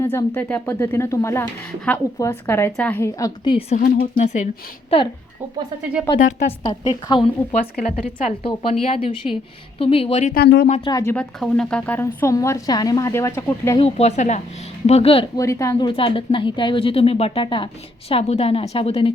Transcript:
जमतं त्या पद्धतीनं तुम्हाला हा उपवास करायचा आहे. अगदी सहन होत नसेल तर उपवासाचे जे पदार्थ असतात ते खाऊन उपवास केला तरी चालतो, पण या दिवशी तुम्ही वरी तांदूळ मात्र अजिबात खाऊ नका, कारण सोमवारच्या आणि महादेवाच्या कुठल्याही उपवासाला भगर वरी तांदूळ चालत नाही. त्याऐवजी तुम्ही बटाटा, साबुदाणा, साबुदाणे.